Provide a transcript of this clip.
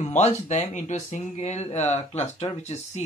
Merge them into a single cluster, which is C.